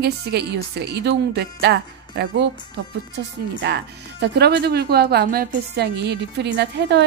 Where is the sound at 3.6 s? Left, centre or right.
Right.